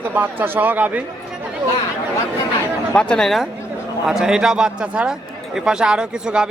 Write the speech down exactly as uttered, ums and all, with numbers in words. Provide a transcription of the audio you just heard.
বাচ্চা সহ গাভী, বাচ্চা নাই না? আচ্ছা, এটা বাচ্চা ছাড়া। এ পাশে আরো কিছু গাভী।